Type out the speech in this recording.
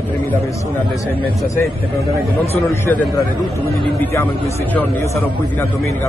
3.000 persone alle 6:30, 7, però ovviamente non sono riusciti ad entrare tutti, quindi li invitiamo in questi giorni. Io sarò qui fino a domenica.